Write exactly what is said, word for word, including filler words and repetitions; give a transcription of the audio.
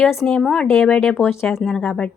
వీడియోస్నేమో day by day post చేస్తున్నాను కాబట్టి.